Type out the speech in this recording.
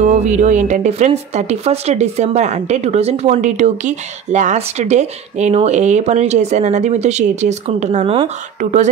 Video ఏంటంటే friends, 31 December అంటే 2022కి last day నేను ఏ ఏ పనులు చేశాను అన్నది మీతో షేర్ చేసుకుంటున్నాను.